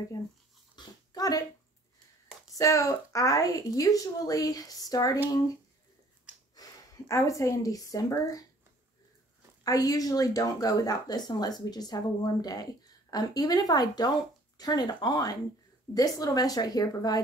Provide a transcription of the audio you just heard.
Again. Got it. So I usually, starting, I would say in December, I usually don't go without this unless we just have a warm day. Even if I don't turn it on, this little vest right here provides